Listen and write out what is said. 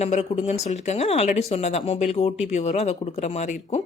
நம்பரை கொடுங்கன்னு சொல்லியிருக்காங்க. நான் ஆல்ரெடி சொன்னதான், மொபைலுக்கு ஓடிபி வரும், அதை கொடுக்குற மாதிரி இருக்கும்.